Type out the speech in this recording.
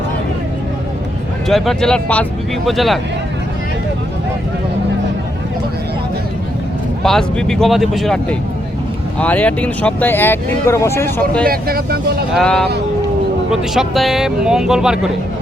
জয়পুরহাট জেলার পাঁচবিবি উপজেলার পাঁচবিবি গবাদি পশুর হাটে। আর এই হাটটি কিন্তু সপ্তাহে একদিন করে বসে, সপ্তাহে প্রতি সপ্তাহে মঙ্গলবার করে।